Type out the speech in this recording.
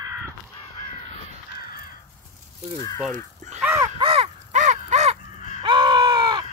Look at this buddy.